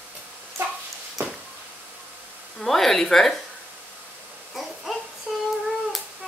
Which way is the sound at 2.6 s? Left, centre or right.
Centre.